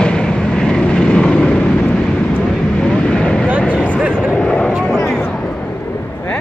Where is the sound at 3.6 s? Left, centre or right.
Left.